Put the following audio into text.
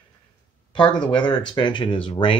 Part of the weather expansion is rain.